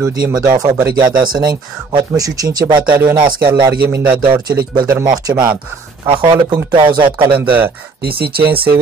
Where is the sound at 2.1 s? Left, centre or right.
Right.